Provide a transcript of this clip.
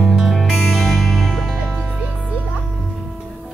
La petite fille ici, là.